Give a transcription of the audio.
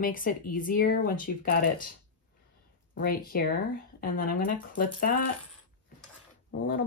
Makes it easier once you've got it right here. And then I'm gonna clip that a little.